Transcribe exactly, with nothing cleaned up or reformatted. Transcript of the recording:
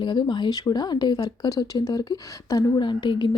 కాదు, మహేష్ కూడా అంటే వర్కర్స్ వచ్చేంత వరకు తను కూడా అంటే గిన్నె.